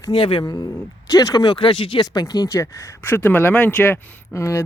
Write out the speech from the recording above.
Nie wiem, ciężko mi określić, jest pęknięcie przy tym elemencie.